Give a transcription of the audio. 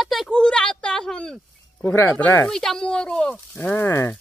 कुखुरा छन्। कुखुरा हात्रा दुईटा मोरो।